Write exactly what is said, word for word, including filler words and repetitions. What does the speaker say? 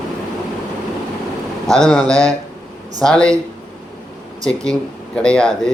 அதனால் சாலை செக்கிங் கிடையாது.